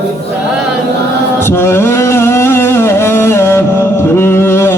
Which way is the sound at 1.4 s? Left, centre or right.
Left.